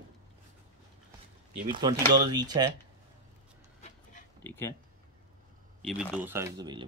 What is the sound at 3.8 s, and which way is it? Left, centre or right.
Dog, left.